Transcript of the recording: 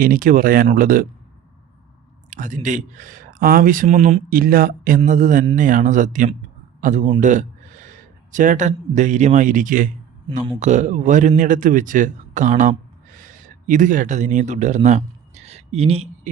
എനിക്ക് പറയാനുള്ളത്. അതിന്റെ ആവശ്യമൊന്നും ഇല്ല എന്നത് തന്നെയാണ് സത്യം. അതുകൊണ്ട് ചേട്ടൻ ധൈര്യമായിരിക്കെ, നമുക്ക് വരുന്നിടത്ത് വെച്ച് കാണാം. ഇത് കേട്ടതിനെ തുടർന്ന് ഇനി.